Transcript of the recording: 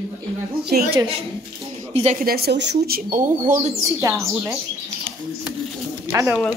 Gente, isso aqui deve ser o chute ou o rolo de cigarro, né? Ah, não, é o